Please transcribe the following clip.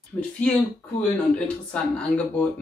Mit vielen coolen und interessanten Angeboten.